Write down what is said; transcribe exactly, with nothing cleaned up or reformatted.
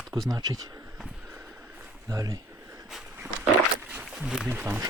Значить. Далі. Будемо там.